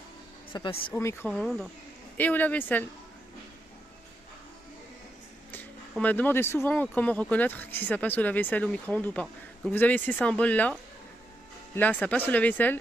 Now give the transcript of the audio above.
Ça passe au micro-ondes et au lave-vaisselle. On m'a demandé souvent comment reconnaître si ça passe au lave-vaisselle, au micro-ondes ou pas. Donc vous avez ces symboles-là. Là, ça passe au lave-vaisselle.